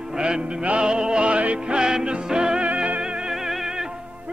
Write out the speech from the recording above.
And now I can say.